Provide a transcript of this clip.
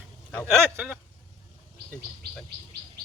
খাও। এই, চল যা। এই যে, খান।